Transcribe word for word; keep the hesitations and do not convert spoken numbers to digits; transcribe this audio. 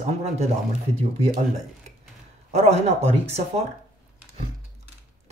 أمرا تدعم الفيديو باللايك. أرى هنا طريق سفر.